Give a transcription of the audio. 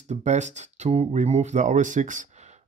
The best to remove the Aurasix.